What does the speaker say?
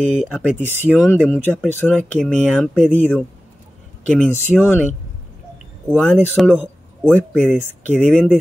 A petición de muchas personas que me han pedido que mencione cuáles son los huéspedes que deben de